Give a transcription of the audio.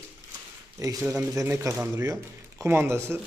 Ekstradan bir ne kazandırıyor. Kumandası.